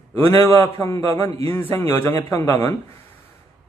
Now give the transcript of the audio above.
은혜와 평강은, 인생 여정의 평강은.